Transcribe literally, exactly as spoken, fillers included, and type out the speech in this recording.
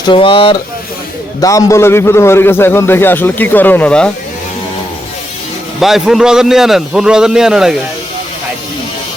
তোমার দাম বলে বিপদে হয়ে গেছে, এখন দেখি আসলে কি করে ওনারা। ভাই পনেরো হাজার নিয়ে আনেন, পনেরো হাজার নিয়ে আনেন আগে।